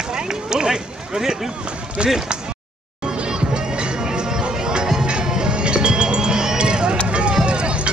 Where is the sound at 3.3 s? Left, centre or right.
Right.